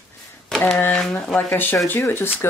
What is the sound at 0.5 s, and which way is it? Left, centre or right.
Speech, centre.